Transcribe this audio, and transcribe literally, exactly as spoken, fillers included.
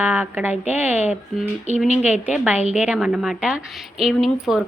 అక్కడైతే ఈవినింగ్ అయితే బయలుదేరామన్నమాట. Evening four.